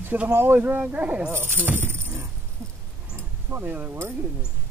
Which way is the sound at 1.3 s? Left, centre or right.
Right.